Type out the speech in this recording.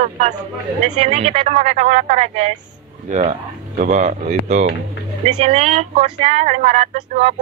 Di sini kita hitung pakai kalkulator ya guys. Ya, coba hitung. Di sini kursnya 520.